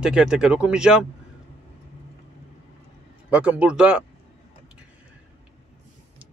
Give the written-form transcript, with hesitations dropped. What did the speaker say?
Teker teker okumayacağım. Bakın burada.